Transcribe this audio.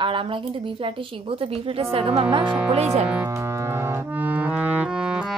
আর আমরা কিন্তু বি ফ্ল্যাটে শিখবো, তো বি ফ্ল্যাটের সরগম আমরা সকলেই জানি।